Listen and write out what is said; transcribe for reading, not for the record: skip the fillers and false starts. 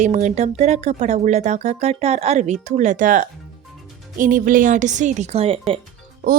மீண்டும் திறக்கப்பட உள்ளதாக கட்டார் அறிவித்துள்ளது. இனி விளையாட்டு செய்திகள்.